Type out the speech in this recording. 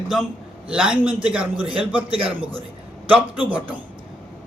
একদম লাইনম্যান থেকে আরম্ভ করে, হেল্পার থেকে আরম্ভ করে top to bottom.